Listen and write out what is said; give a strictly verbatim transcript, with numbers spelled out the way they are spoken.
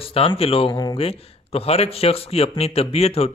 पाकिस्तान के लोग होंगे। तो हर एक शख्स की अपनी तबीयत होती।